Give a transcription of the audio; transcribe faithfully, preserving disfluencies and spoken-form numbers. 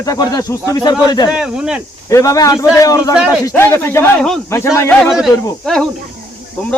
এটা করে দেন, সুস্থ বিচার করে দেন। শুনেন, এভাবে আটবে অরাজকতা সৃষ্টি হয়ে গেছে, মানুষের মাইয়া এভাবে ধরবো। তোমরা।